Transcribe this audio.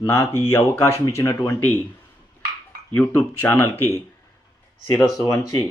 నాకు ఈ అవకాశం ఇచ్చినటువంటి యూట్యూబ్ ఛానల్కి శిరస్సు వంచి.